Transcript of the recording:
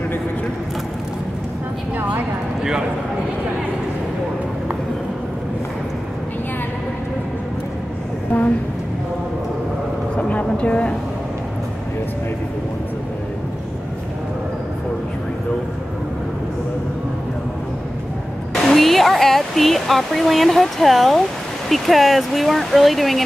No, I got it. You got it. Something happened to it? I guess maybe the ones that they before it was rebuilt or whatever. Yeah. We are at the Opryland Hotel because we weren't really doing